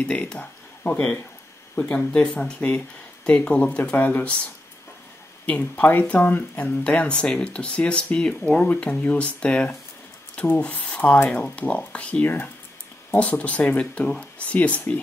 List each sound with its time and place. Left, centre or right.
0.0 s speech: centre
5.5 s speech: left